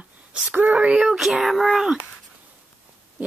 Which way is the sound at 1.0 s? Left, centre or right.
Centre.